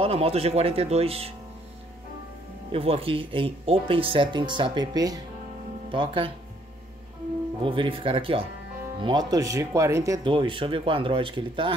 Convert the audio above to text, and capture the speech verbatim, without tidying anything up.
Moto G quarenta e dois. Eu vou aqui em Open Settings App, toca. Vou verificar aqui, ó, Moto G quarenta e dois. Deixa eu ver qual Android que ele tá.